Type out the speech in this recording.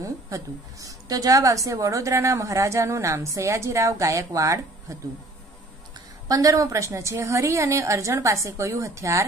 હતું? તો જવાબ આવશે વડોદરાના મહારાજાનું નામ સયાજીરાવ ગાયકવાડ હતું. 15મો પ્રશ્ન છે, હરિ અને અર્જણ પાસે કયું હથિયાર